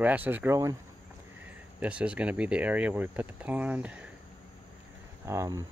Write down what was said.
Grass is growing. This is going to be the area where we put the pond.